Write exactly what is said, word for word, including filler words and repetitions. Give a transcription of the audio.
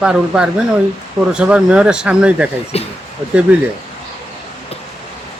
পারুল পারবেন ওই পৌরসভার মেয়রের সামনেই দেখাইছিল ওই টেবিলে।